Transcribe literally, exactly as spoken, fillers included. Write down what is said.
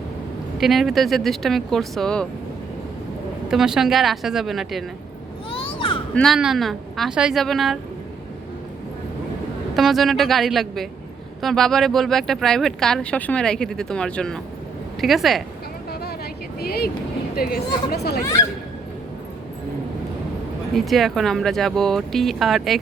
ট্রেনের ভিতরে যে দুষ্টামি করছো, তোমার সঙ্গে আর আসা যাবে না ট্রেনে। না না না, আসাই যাবে না আর। তোমার জন্য একটা গাড়ি লাগবে। তোমার বাবারে বলবো একটা প্রাইভেট কার সবসময় রেখে দিতে তোমার জন্য, ঠিক আছে? আমার বাবা রাইখে দিয়েই ঘুরতে গেছে, আমরা চালাইতে পারি না। নিচে এখন আমরা যাব টি আর।